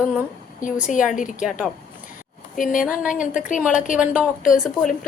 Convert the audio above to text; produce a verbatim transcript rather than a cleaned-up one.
ഒന്നും യൂസ് ചെയ്യാണ്ടിരിക്കുക കേട്ടോ. പിന്നെന്ന് പറഞ്ഞാൽ ഇങ്ങനത്തെ ക്രീമുകളൊക്കെ ഈവൻ ഡോക്ടേഴ്സ് പോലും.